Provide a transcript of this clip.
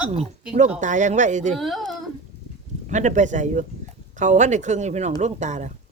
ลงตายังไว้ดิ เออ มันได้ไปใส่อยู่ เขาหันได้เครื่องอยู่พี่น้องลงตาแล้ว